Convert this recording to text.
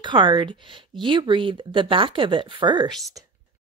Card, you read the back of it first.